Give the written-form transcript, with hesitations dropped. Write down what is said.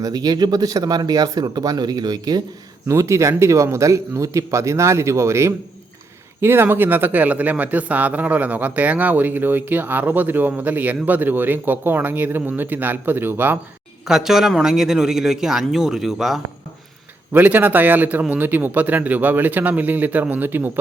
70% DRC ഒട്ടുപാലിന് ഒരു കിലോയ്ക്ക് 102 രൂപ മുതൽ 114 രൂപ വരെയും. ഇനി നമുക്ക് ഇന്നത്തെ കേരളത്തിലെ മറ്റ് സാധനങ്ങളുടെ വില നോക്കാം. തേങ്ങ ഒരു കിലോയ്ക്ക് 60 രൂപ മുതൽ 80 രൂപ വരെയും. കൊക്കോ ഉണങ്ങിയതിന് 340 രൂപ. കച്ചോലം ഉണങ്ങിയതിന് ഒരു കിലോയ്ക്ക് 500 രൂപ. വെളിച്ചെണ്ണ തയ്യാർ ലിറ്റർ 332 രൂപ. വെളിച്ചെണ്ണ മില്ലിംഗ് ലിറ്റർ 330.